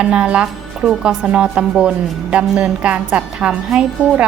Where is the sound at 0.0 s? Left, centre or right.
Centre.